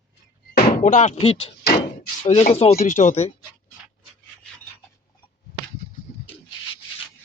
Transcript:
ওটা 8 ফিট, ওই জন্য তো 34টা হতে।